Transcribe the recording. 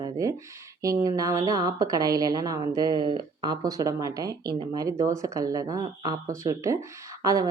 நான் வந்து ஆப்ப கடாயிலலாம் நான் வந்து ஆப்பம் சுட மாட்டேன். இந்த மாதிரி தோசை கல்லில் தான் ஆப்பம் சுட்டு அதை.